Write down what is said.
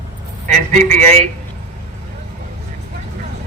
SDPI.